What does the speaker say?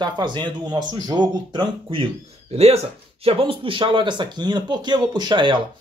Tá fazendo o nosso jogo tranquilo, beleza? Já vamos puxar logo essa quina. Por que eu vou puxar ela?